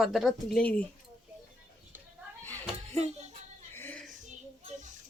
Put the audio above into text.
পর্দাটা তুলেই দিই।